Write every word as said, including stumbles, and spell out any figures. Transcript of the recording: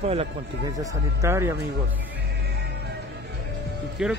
De la contingencia sanitaria, amigos. Y quiero